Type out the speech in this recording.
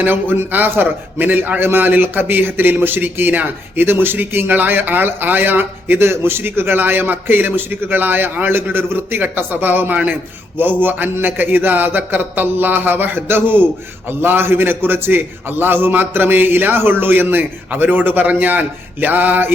നൗഉൻ ആഖർ മിനൽ അഅ്മാലിൽ ഖബീഹത്തി ലിൽ മുശ്രിക്കീന. ഇത് മുശ്രിക്കുകളായ മക്കയിലെ മുശ്രിക്കുകളായ ആളുകളുടെ ഒരു വൃത്തികെട്ട സ്വഭാവമാണ്. വഹുവ അന്നക ഇദാ ദക്കർത്തല്ലാഹ വഹ്ദഹു, അള്ളാഹുവിനെ കുറിച്ച് അള്ളാഹു മാത്രമേ ഇലാഹുള്ളൂ എന്ന് അവരോട് പറഞ്ഞാൽ ലാ